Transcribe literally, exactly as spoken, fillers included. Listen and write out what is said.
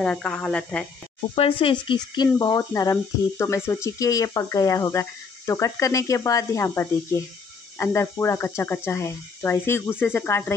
तरह का हालत है। ऊपर से इसकी स्किन बहुत नरम थी, तो मैं सोची कि ये पक गया होगा। तो कट करने के बाद यहाँ पर देखिए अंदर पूरा कच्चा कच्चा है। तो ऐसे ही गुस्से से काट रही।